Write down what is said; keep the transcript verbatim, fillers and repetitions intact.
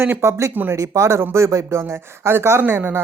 Public முன்னாடி பாட ரொம்பவே பயப்படுவாங்க. அது காரணம் என்னன்னா.